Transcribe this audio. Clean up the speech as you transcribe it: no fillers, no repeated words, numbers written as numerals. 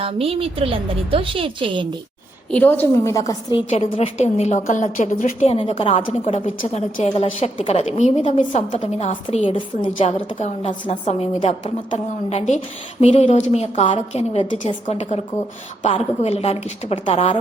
మీ మిత్రులందరితో share చేయండి. ఈరోజు మీ మీద ఒక స్త్రీ చెడు దృష్టి ఉంది. లోకంలో చెడు దృష్టి అనేది ఒక రాజుని కూడా బిచ్చగాడు చేయగల శక్తి కలది. మీ మీద, మీ సంపద మీద ఆ స్త్రీ ఏడుస్తుంది. జాగ్రత్తగా ఉండాల్సిన సమయం ఇది. అప్రమత్తంగా ఉండండి. మీరు ఈరోజు మీ యొక్క ఆరోగ్యాన్ని వృద్ధి చేసుకుంటే కొరకు పార్కుకు వెళ్ళడానికి ఇష్టపడతారు.